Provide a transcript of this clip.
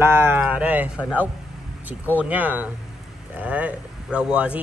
Là đây phần ốc chỉ côn nhá. Đấy, đầu bò.